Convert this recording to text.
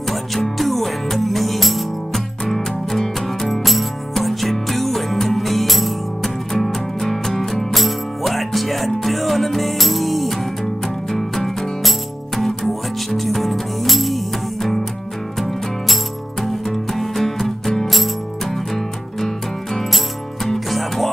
What you doing to me? What you doing to me? What you doing to me? What you doing to me? 'Cause I